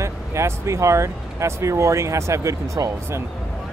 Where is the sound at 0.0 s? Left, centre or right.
Right.